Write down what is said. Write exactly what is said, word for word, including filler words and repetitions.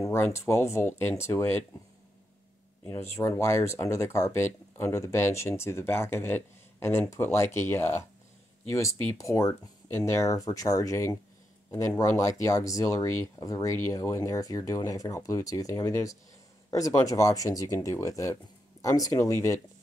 Run twelve volt into it. You know, just run wires under the carpet, under the bench, into the back of it, and then put like a uh, U S B port in there for charging, and then run like the auxiliary of the radio in there if you're doing that, if you're not Bluetoothing. I mean, there's, there's a bunch of options you can do with it. I'm just gonna leave it.